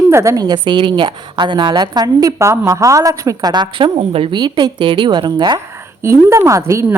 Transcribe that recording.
முடிந்ததை நீங்கள் செய்கிறீங்க. அதனால் கண்டிப்பாக மகாலட்சுமி கடாட்சம் உங்கள் வீட்டை தேடி வருங்க. இந்த மாதிரி.